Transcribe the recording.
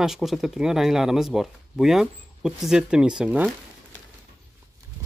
Mana shu ko'rsatib turgan ranglarimiz bor. Bu ham 37 ming so'mdan.